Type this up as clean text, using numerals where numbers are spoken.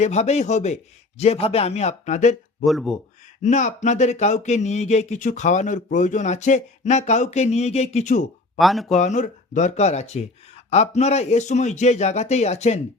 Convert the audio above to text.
সেভাবেই হবে যেভাবে আমি আপনাদের বলবো। না আপনাদের কাউকে নিয়ে গিয়ে কিছু খাওয়ানোর প্রয়োজন আছে, না কাউকে নিয়ে গিয়ে কিছু পান করানোর দরকার আছে। আপনারা এ সময় যে জায়গাতেই আছেন,